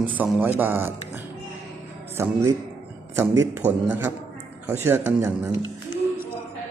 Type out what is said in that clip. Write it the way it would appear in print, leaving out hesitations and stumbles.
200 บาท สำลิดผลนะครับ เขาเชื่อกันอย่างนั้น